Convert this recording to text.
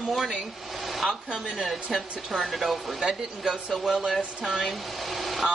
Morning, I'll come in and attempt to turn it over. That didn't go so well last time.